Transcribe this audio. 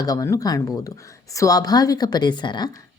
ಭಾಗವನ್ನು ಕಾಣ್ಬೋದು. ಸ್ವಾಭಾವಿಕ ಪರಿಸರ.